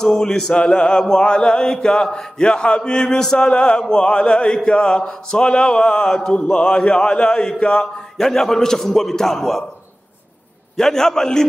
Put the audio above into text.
Rasuli salamu alaika ya habibi salamu alaika salawatullahi alaika. Yani hapa nimeshafungua mitambo hapa, yani hapa nilipo.